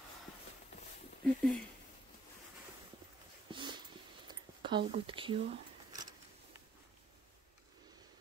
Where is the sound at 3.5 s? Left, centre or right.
Centre.